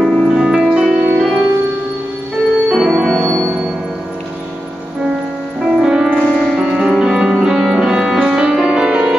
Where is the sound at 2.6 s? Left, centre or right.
Centre.